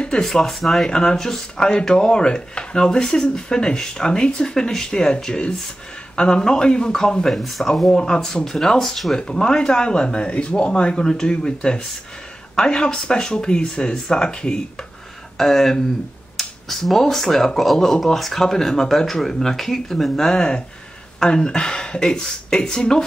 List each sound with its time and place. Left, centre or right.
0.2 s speech: centre
0.8 s speech: centre
7.2 s speech: centre
7.9 s speech: centre
9.3 s speech: centre
15.3 s speech: centre